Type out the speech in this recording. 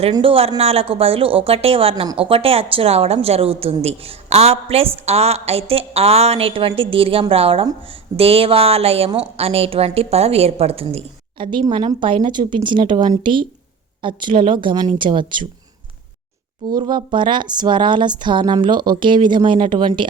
రెండు వర్ణాలకు బదులు ఒకటే వర్ణం, ఒకటే అచ్చు రావడం జరుగుతుంది. ఆ ప్లస్ ఆ అయితే ఆ అనేటువంటి దీర్ఘం రావడం, దేవాలయము అనేటువంటి పదం ఏర్పడుతుంది. అది మనం పైన చూపించినటువంటి అచ్చులలో గమనించవచ్చు. పూర్వ పర స్వరాల స్థానంలో ఒకే విధమైనటువంటి.